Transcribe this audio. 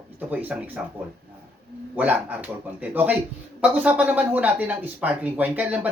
Ito po isang example na walang alcohol content. Okay, pag-usapan naman ho natin ang sparkling wine. Kailan ba